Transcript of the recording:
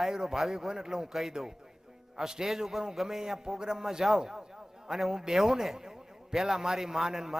ડાયરો ભાવિક હોય ને એટલે હું કહી દઉં, આ સ્ટેજ ઉપર હું ગમે અહીંયા પ્રોગ્રામમાં જાઉં અને હું બેહું ને, પેલા મારી માન અને